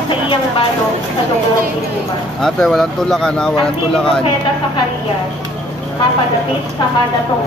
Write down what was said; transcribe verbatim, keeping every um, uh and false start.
Sa iyang bado sa dugo nin ubas. Ate, walang tulakan ha, walang tulakan. Propeta Zacarias, mapadapit sa madatong.